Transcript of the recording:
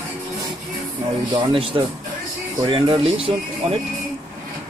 Now we garnish the coriander leaves on it.